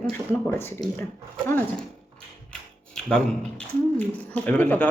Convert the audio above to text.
শুকনো করেছি ডিমটা, কেমন আছে? দারুণ। এভাবে নিতে।